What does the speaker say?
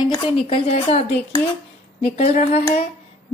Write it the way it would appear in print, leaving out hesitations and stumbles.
तो निकल जाएगा। आप देखिए निकल रहा है।